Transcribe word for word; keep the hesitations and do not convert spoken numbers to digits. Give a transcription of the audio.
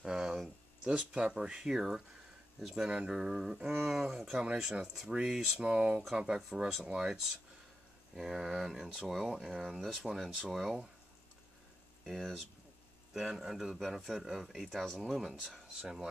Uh, this pepper here has been under uh, a combination of three small compact fluorescent lights and in soil, and this one in soil is been under the benefit of eight thousand lumens, same light.